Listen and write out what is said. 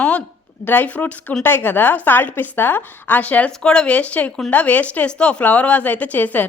Dry ఫ్రూట్స్కి ఉంటాయి కదా salt పిస్తా, ఆ షెల్స్ కూడా వేస్ట్ చేయకుండా వేస్టేజ్తో ఫ్లవర్ వాజ్ అయితే చేశారు.